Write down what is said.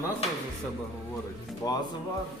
Назва за себе говорить: базова.